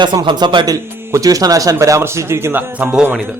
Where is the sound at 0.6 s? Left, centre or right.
Right.